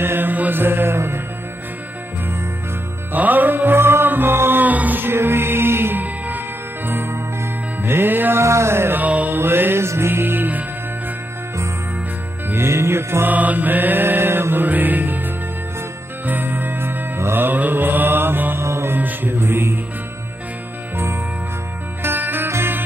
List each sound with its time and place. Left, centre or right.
0.0 s mantra: right
3.1 s music: right
6.9 s music: right
8.4 s speech: right
9.0 s music: right
9.4 s music: right
12.4 s music: right
13.3 s music: right
16.3 s music: right
16.5 s mantra: right
18.7 s music: right
18.9 s mantra: right
22.0 s jingle bell: right